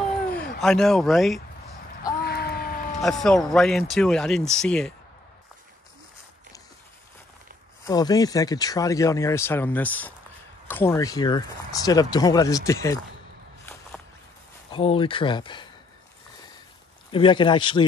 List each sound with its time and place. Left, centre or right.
0.6 s speech: centre
2.2 s a sound: left
3.0 s speech: centre
7.8 s speech: centre
14.7 s speech: centre
17.1 s speech: centre